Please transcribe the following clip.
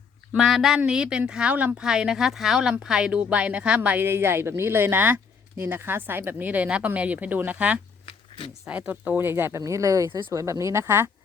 มาด้านนี้เป็นเท้าลำไพนะคะ เท้าลำไพดูใบนะคะ ใบใหญ่ๆแบบนี้เลยนะ นี่นะคะไซส์แบบนี้เลยนะป้าแมวหยิบให้ดูนะคะ นี่ไซส์โตๆใหญ่ๆแบบนี้เลย สวยๆแบบนี้นะคะ